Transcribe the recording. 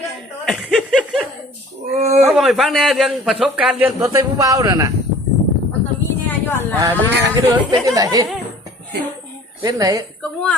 เขาบอกให้ฟังแน่เรื่องประสบการณ์เรื่องตดใส่ผู้บ่าวนั่นน่ะ มันก็มีแน่ย้อนหล่ะ มีงานก็ด้วยเป็นจังได เป็นไหน ก็มั่ว